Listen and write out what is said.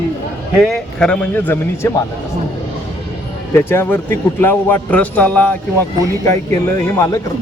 हे खरं म्हणजे जमिनीचे मालक असतात. त्याच्यावरती कुठला बाबा ट्रस्ट आला किंवा कोणी काय केलं, हे मालक.